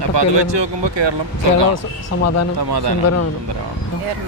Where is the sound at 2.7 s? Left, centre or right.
Right.